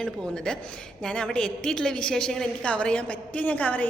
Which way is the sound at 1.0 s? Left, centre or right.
Centre.